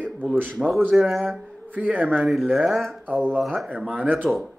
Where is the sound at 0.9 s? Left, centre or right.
Centre.